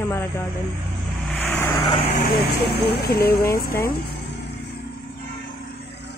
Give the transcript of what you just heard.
हमारा गार्डन, ये अच्छे फूल खिले हुए हैं इस टाइम।